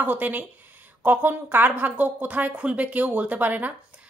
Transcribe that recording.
হতে নেই। কখন কার ভাগ্য কোথায় খুলবে কেউ বলতে পারে না।